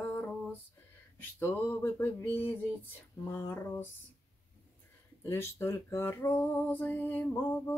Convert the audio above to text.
Роз, чтобы победить мороз. Лишь только розы могут.